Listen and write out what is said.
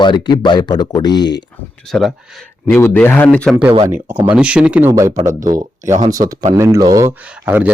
వారికి భయపడకుడి. చూసారా, నీవు దేహాన్ని చంపేవాని ఒక మనుష్యునికి నువ్వు భయపడద్దు. యోహాను సువార్త 12లో అక్కడ.